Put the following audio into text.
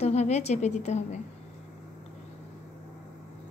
ভাবে চেপে দিতে হবে।